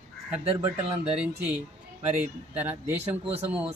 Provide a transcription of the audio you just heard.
ఖద్దరు బట్టలను ధరించి మరి తన దేశం కోసము.